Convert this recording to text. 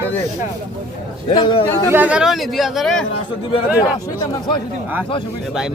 2000 নি 2000। ভাই।